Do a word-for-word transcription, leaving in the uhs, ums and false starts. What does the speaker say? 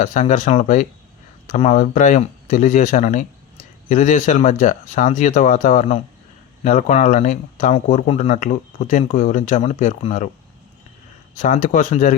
సంఘర్షణలపై తమ అభిప్రాయం తెలియజేశానని, ఇరు దేశాల మధ్య శాంతియుత వాతావరణం నెలకొనాలని తాము కోరుకుంటున్నట్లు పుతిన్కు వివరించామని పేర్కొన్నారు. శాంతి కోసం జరిగే.